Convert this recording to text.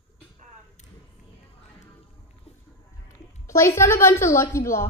Place down a bunch of lucky blocks.